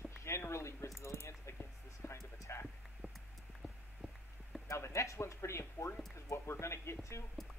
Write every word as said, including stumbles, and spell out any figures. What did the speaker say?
Generally resilient against this kind of attack. Now the next one's pretty important because what we're gonna get to